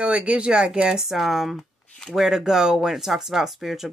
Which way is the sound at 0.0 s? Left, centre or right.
Right.